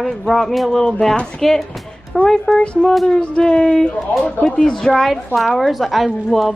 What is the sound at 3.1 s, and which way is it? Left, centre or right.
Speech, left.